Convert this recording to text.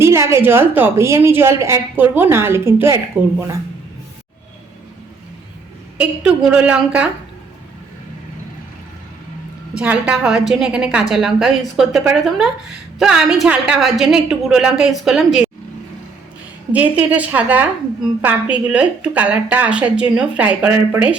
লাগে জল তবেই আমি জল অ্যাড করব, না হলে কিন্তু অ্যাড করব না। একটু গুঁড়ো লঙ্কা, ঝালটা হওয়ার জন্য এখানে কাঁচা লঙ্কা ইউজ করতে পারো তোমরা। তো আমি ঝালটা হওয়ার জন্য একটু গুঁড়ো লঙ্কা ইউজ করলাম, যেহেতু এটা সাদা পাপড়িগুলো একটু কালারটা আসার জন্য ফ্রাই করার পরে।